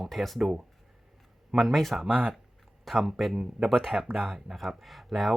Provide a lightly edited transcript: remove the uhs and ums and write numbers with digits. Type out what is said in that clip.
Test ดู มันไม่สามารถทำเป็น Double Tap ได้นะครับ แล้ว